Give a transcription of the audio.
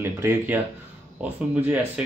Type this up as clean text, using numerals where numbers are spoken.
Pray किया और फिर मुझे ऐसे।